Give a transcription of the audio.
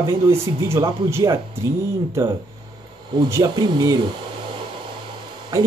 Vendo esse vídeo lá por dia 30 ou dia 1º. Aí